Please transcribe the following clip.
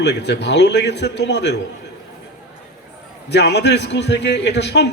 লেগেছে, ভালো লেগেছে তোমাদেরও যে আমাদের স্কুল থেকে এটা সম্ভব।